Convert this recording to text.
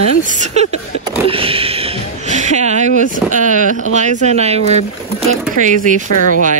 Yeah, I was, Eliza and I were book crazy for a while.